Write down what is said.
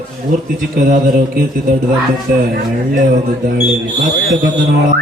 ಮೂರ್ತಿ ಚಿಕ್ಕದಾದರೂ ಕೀರ್ತಿ ದೊಡ್ಡದೆಂಬಂತೆ ಒಳ್ಳೆಯ ಒಂದು ದಾಳಿ. ಮತ್ತೆ ಬಂಧನ.